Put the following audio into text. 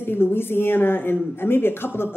Louisiana, and maybe a couple of